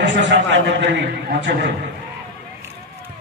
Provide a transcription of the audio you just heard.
ସାର୍ଙ୍କୁ ଅନୁରୋଧ କରିବି ମଞ୍ଚ ଉପରକୁ।